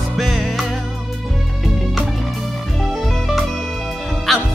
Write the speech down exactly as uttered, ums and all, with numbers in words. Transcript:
Spell. I'm